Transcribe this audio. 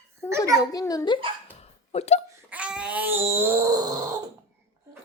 풍선 여기 있는데? 어쩌?